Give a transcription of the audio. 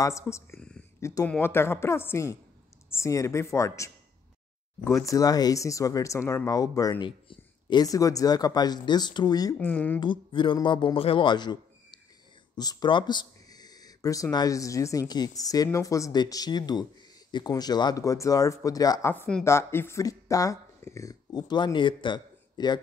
Clássicos e tomou a Terra pra si. Sim, ele é bem forte. Godzilla Race em sua versão normal, Burnie. Esse Godzilla é capaz de destruir o mundo virando uma bomba relógio. Os próprios personagens dizem que se ele não fosse detido e congelado, Godzilla Earth poderia afundar e fritar o planeta. Iria